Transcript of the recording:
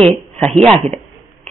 ಸಹಿಯಾಗಿದೆ.